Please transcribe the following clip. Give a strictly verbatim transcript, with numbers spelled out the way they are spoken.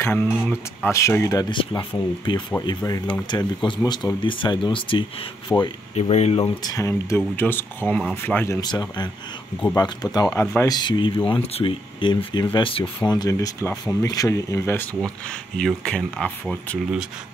Cannot assure you that this platform will pay for a very long time, because most of these sites don't stay for a very long time. They will just come and flash themselves and go back. But I'll advise you, if you want to invest your funds in this platform, make sure you invest what you can afford to lose.